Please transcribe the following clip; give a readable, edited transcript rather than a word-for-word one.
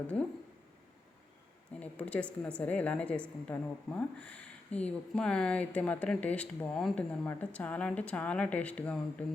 నేను ఎప్పుడు చేసుకున్నా సరే ఇలానే చేసుకుంటాను ఉప్మా. ఈ ఉప్మా అయితే మాత్రం టేస్ట్ బాగుంటుంది అనమాట. చాలా అంటే చాలా టేస్ట్గా ఉంటుంది.